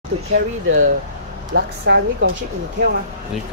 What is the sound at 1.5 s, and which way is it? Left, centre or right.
Speech, right.